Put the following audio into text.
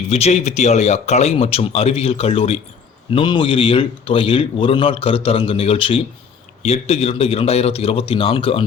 விஜய் வித்யாலயா கலை மற்றும் அறிவியல் கல்லூரி நுண்ணுயிரியல் துறையில் ஒருநாள் கருத்தரங்கு நிகழ்ச்சி 8/2/2024 அன்று.